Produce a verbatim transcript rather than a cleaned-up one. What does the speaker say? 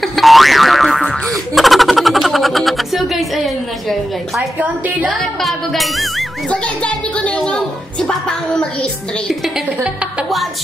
So guys, ayan na siya guys. Ay, konti lang. Wala nagbago guys. So guys, dahil di ko na inom, si Papa ang mag-i-straight. One.